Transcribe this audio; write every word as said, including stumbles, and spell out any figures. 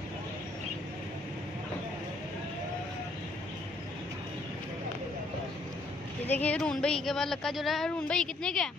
ये देखिए, हारून भाई के बाद लक्का जोड़ा है। हारून भाई, कितने के हैं?